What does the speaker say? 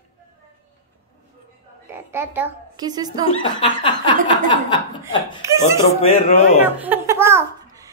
¿Qué es esto? Otro perro.